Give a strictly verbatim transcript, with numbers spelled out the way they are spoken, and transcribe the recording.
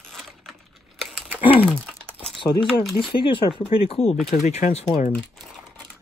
So these are these figures are pretty cool because they transform.